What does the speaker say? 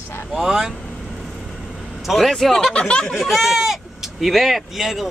Juan. Recio. Yvette. Yvette. Diego.